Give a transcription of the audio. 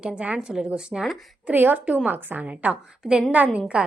Chance ഉള്ളൊരു question ആണ്. 3 or 2 marks ആണ് കേട്ടോ. ഇതെന്താണെന്ന് നിങ്ങൾക്ക്.